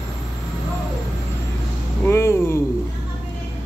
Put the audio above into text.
Whoa.